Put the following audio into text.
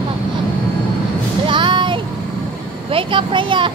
Hi! Wake up, Rhea!